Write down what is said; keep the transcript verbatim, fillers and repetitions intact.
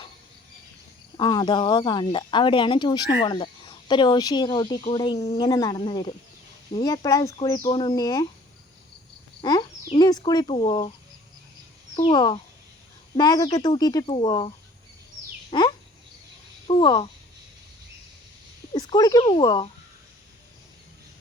ആ, അതോ കണ്ട് അവിടെയാണ് ട്യൂഷന് പോണത്. അപ്പോൾ രോഷി റോട്ടിൽ കൂടെ ഇങ്ങനെ നടന്ന് വരും. നീ എപ്പോഴാണ് സ്കൂളിൽ പോകണ ഉണ്ണിയേ? ഏ, ഇനി സ്കൂളിൽ പോവോ? പോവോ? ബാഗൊക്കെ തൂക്കിയിട്ട് പോവോ? ഏ, പോവോ? സ്കൂളിലേക്ക് പോവോ?